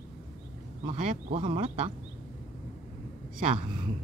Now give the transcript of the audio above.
もう早くご飯もらった？しゃあ。